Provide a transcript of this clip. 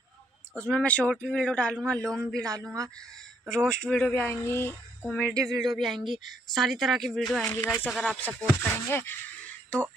उसमें मैं शॉर्ट भी वीडियो डालूंगा, लॉन्ग भी डालूंगा, रोस्ट वीडियो भी आएंगी, कॉमेडी वीडियो भी आएंगी, सारी तरह की वीडियो आएंगी गाइस, अगर आप सपोर्ट करेंगे तो।